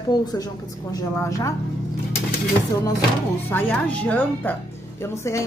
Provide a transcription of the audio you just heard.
Pôr o feijão pra descongelar já. E vai ser o nosso almoço. Aí a janta, eu não sei.